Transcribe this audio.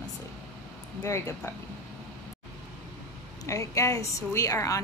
Asleep. Very good puppy. Alright guys, so we are on